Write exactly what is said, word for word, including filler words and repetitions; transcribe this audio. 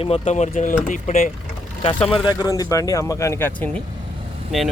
మొత్తం ఒరిజినల్ ఉంది. ఇప్పుడే కస్టమర్ దగ్గర ఉంది బండి, అమ్మకానికి వచ్చింది. నేను.